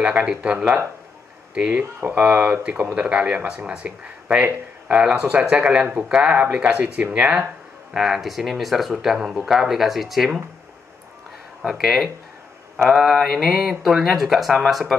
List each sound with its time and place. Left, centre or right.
0.0 s speech: centre
7.9 s speech: centre
11.6 s speech: centre